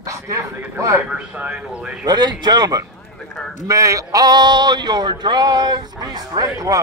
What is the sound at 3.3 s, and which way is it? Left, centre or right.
Speech, centre.